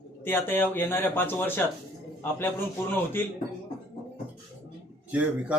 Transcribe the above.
ते आता या येणाऱ्या 5 वर्षात आपल्याकडून पूर्ण होतील. जे विकास.